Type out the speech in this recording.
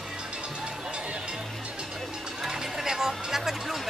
Mentre bevo l'acqua di Bloomberg.